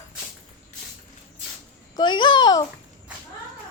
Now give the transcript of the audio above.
কই গো?